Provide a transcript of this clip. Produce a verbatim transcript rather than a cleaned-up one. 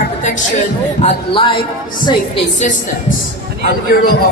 Protection at Life Safety Systems. Ang Bureau of